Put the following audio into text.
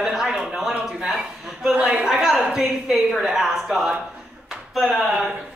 I don't know, I don't do math. But like, I got a big favor to ask God. But.